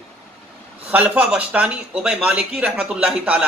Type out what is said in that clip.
खलफा वश्तानी उबै मालिकी रहमतुल्लाहि ताला।